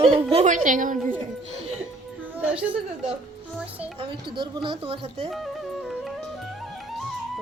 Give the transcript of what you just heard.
দাও, সুন্দর করে দাও। আমি একটু ধরবো না তোমার হাতে?